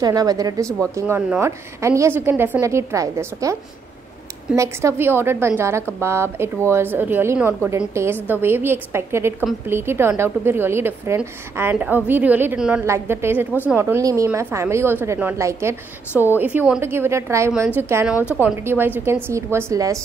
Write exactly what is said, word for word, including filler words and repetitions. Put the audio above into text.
Chena whether it is working or not. And yes, you can definitely try this. Okay. Next up, we ordered Banjara kebab. It was really not good in taste. The way we expected it completely turned out to be really different, and uh, we really did not like the taste. It was not only me, my family also did not like it. So if you want to give it a try once, you can. Also quantity wise, you can see it was less.